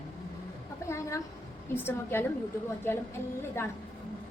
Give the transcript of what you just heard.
അപ്പോൾ ഞാനിങ്ങനെ ഇൻസ്റ്റ നോക്കിയാലും യൂട്യൂബ് നോക്കിയാലും എല്ലാം ഇതാണ്.